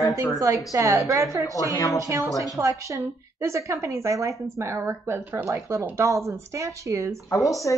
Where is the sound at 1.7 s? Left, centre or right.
Left.